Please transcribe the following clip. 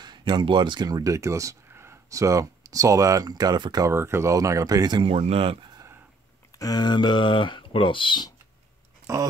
Youngblood is getting ridiculous. So saw that, got it for cover because I was not going to pay anything more than that. And what else?